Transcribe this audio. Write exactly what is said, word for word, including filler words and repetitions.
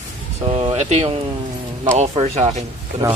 So, ito yung na-offer sa akin. So, No.